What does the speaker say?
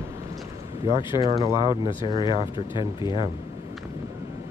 You actually aren't allowed in this area after 10 p.m.